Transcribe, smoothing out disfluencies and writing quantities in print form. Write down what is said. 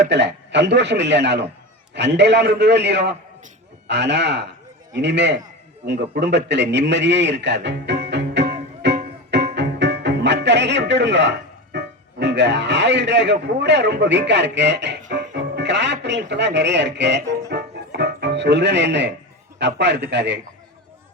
குடும்பத்துல சந்தோஷம் இல்லைனாலும் சண்டை இல்லாம இருந்ததோ இல்லையோ, ஆனா இனிமே உங்க குடும்பத்துல நிம்மதியே இருக்காது. மத்த ரேகையை விட்டுடுங்க, உங்க ஆயில் ரேகை கூட ரொம்ப வீக்கா இருக்கு. கிராஸ் லைன்ஸ் எல்லாம் நிறைய இருக்கு. சொல்றேன்னு தப்பா எடுத்துக்காதே.